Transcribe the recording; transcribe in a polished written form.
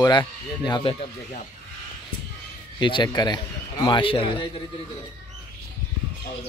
हो रहा है यहाँ पे, ये चेक करें माशाअल्लाह।